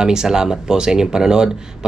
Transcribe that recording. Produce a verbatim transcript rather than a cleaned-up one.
Maraming salamat po sa inyong panonood.